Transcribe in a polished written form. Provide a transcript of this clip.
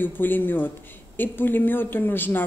Пулемет. И пулемету нужна.